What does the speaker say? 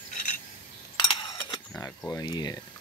Not quite yet.